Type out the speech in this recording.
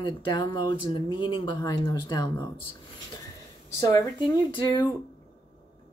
The downloads and the meaning behind those downloads. So everything you do